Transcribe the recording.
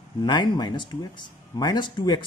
9 minus 2x, minus 2x.